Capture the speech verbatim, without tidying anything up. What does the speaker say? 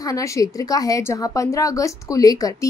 थाना क्षेत्र का है, जहां पंद्रह अगस्त को लेकर।